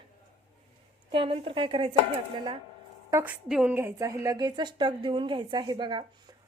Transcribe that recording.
त्यानंतर काय करायचं आहे आपल्याला, टक्स देऊन घ्यायचा आहे. लगेचच टक देऊन घ्यायचा आहे बघा.